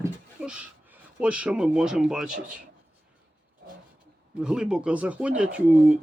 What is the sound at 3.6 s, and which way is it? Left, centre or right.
Roaring cats, right.